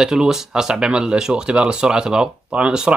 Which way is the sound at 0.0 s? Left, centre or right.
Centre.